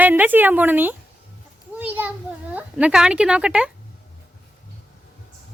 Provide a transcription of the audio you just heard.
എന്താ ചെയ്യാൻ പോണ നീ? എന്നാ കാണിക്ക് നോക്കട്ടെ.